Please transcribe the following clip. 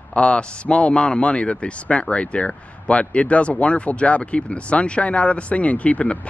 Small amount of money that they spent right there, but it does a wonderful job of keeping the sunshine out of this thing and keeping the